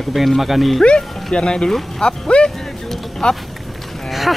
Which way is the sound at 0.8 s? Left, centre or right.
Left.